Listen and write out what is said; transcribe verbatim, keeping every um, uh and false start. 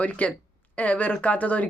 ഒരിക്കൽ വെറുക്കാത്തത്.